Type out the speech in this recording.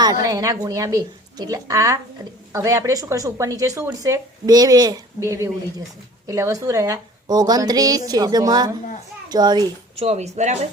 અને એના ગુણ્યા બે. એટલે આ હવે આપણે શું કરશું? ઉપર નીચે શું ઉડશે? બે બે. બે બે ઉડી જશે. એટલે હવે શું રહ્યા? 29 છેદમાં 24. 24, બરાબર.